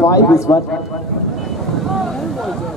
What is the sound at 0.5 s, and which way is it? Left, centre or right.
Speech, left.